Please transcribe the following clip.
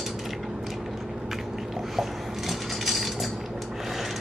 (no speech)